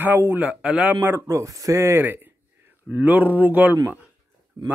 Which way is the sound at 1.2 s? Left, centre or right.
Right.